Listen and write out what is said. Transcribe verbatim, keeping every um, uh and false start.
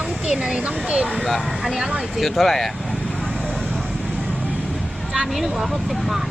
ต้องกินอันนี้ต้องกิน เหรอ อันนี้อร่อยจริง จุดเท่าไหร่อ่ะ จานนี้หนึ่งร้อยหกสิบบาท